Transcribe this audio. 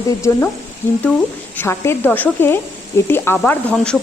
জন্য, কিন্তু 60-এর দশকে এটি আবার ধ্বংস।